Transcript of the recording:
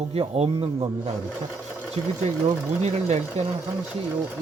없는 겁니다. 그렇죠? 지그재그 요 무늬를 낼 때는 항시.